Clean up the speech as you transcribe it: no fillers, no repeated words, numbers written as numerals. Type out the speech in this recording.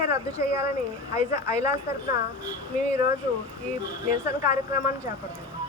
రద్దు చేయాలని ఐలాస్ తరఫున మేము ఈరోజు ఈ నిరసన కార్యక్రమాన్ని చేపడుతున్నాం.